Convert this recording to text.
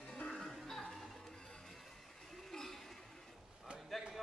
Maar ik denk niet.